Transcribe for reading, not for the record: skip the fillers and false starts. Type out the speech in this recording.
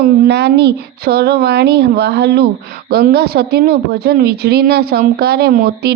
જ્ઞાની સરવાણી વહાલું. ગંગા સતીનું ભજન વીજળીના ચમકારે મોતી.